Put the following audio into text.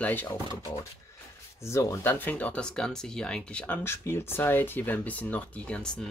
Gleich aufgebaut. So, und dann fängt auch das Ganze hier eigentlich an, Spielzeit. Hier werden ein bisschen noch die ganzen